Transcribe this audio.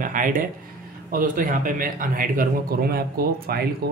Hide है और दोस्तों यहाँ पे मैं अनहाइड करूँगा क्रोम ऐप को, फाइल को।